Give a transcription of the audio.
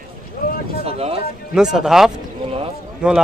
907.